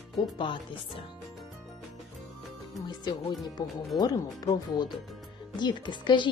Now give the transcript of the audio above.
Купатися. Ми сьогодні поговоримо про воду. Дітки, скажіть,